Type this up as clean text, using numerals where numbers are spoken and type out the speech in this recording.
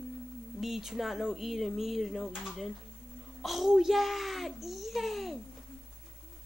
Me to not know Eden, me to know Eden. Oh yeah, Eden!